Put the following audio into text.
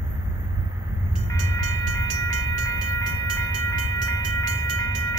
(no speech)